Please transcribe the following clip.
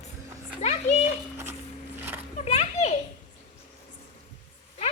Blackie, Blackie.